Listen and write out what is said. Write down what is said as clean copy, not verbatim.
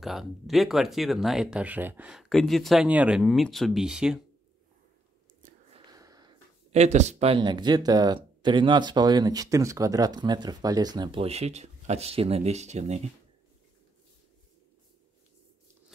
Две квартиры на этаже. Кондиционеры Mitsubishi. Эта спальня где-то 13,5-14 квадратных метров полезная площадь от стены до стены.